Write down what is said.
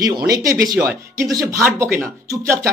অনেকটাই বেশি হয়, কিন্তু সে ভাট বকে না, চুপচাপ।